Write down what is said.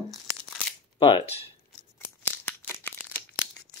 But